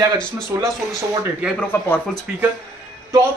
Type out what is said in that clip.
जाएगा, जिसमें 1600 what ATI Pro का powerful speaker, top.